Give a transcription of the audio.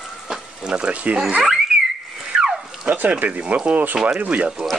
Ένα βραχύ ρίδα. Κάτσε ρε παιδί μου, έχω σοβαρή δουλειά τώρα.